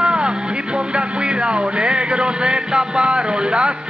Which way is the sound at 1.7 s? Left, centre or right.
Right.